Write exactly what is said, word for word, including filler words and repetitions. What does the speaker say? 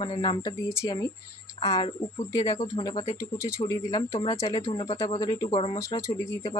মানে নামটা দিয়েছি আমি। আর উপর দিয়ে দেখো ধনেপাতা একটু কুচি ছড়িয়ে দিলাম। তোমরা চাইলে ধনেপাতা বদলে একটু গরম মশলা ছড়িয়ে দিতে পারো।